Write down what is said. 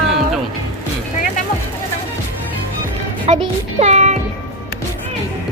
Tu. Tangan tak mau. Tangan tak mau. Ada ikan.